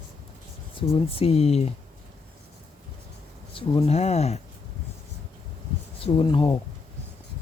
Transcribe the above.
04 05 06.